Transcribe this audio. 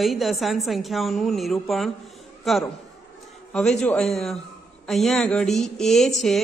કઈ દશાંશ સંખ્યાઓનું નિરૂપણ કરો. હવે જો અહીંયા આગળ એ છે.